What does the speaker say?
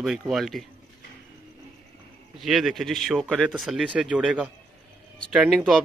भाई क्वालिटी ये देखे जी, शो करे तसल्ली से जोड़ेगा। स्टैंडिंग तो आप।